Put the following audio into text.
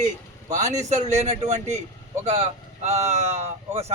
బానిసలు లేనటువంటి ఒక.